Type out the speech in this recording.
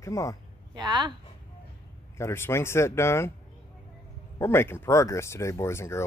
Come on. Yeah? Got her swing set done. We're making progress today, boys and girls.